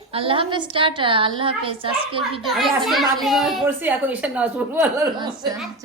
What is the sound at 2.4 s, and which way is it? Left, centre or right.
A woman's voice, centre.